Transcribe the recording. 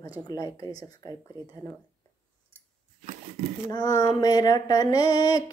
भजन को लाइक करिए, सब्सक्राइब करिए। धन्यवाद। नाम रटने।